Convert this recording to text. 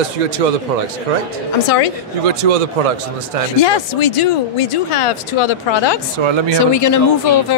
You got two other products, correct? I'm sorry? You've got two other products on the stand. Yes, we do. We do have two other products. So let me So we're going to move over.